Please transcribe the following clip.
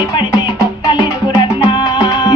పడితే కుక్కలిరుగురన్నా.